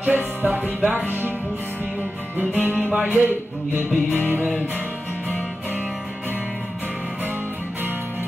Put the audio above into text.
Acesta pribeag și pustiu, în inima ei nu e bine.